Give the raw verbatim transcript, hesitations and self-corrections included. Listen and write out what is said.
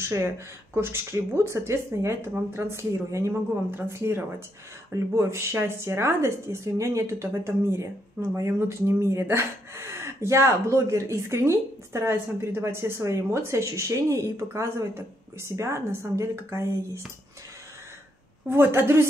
Кошки шкребут, соответственно, я это вам транслирую. Я не могу вам транслировать любовь, счастье, радость, если у меня нет этого в этом мире, ну, в моем внутреннем мире, да. Я блогер искренний, стараюсь вам передавать все свои эмоции, ощущения и показывать так себя, на самом деле, какая я есть. Вот, а друзья,